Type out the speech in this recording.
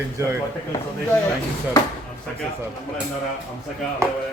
Enjoy. Thank you, sir. Hamsakka, നമ്മളെന്താ പറയുക, ഹംസക്ക അതേപോലെ.